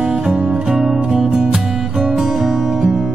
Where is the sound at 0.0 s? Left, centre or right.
Centre.